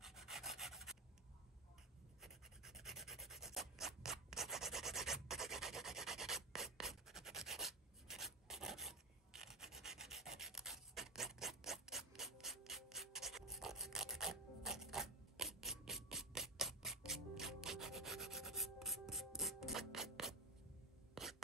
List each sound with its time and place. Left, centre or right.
0.0 s rub: centre
2.2 s rub: centre
21.1 s a sound: centre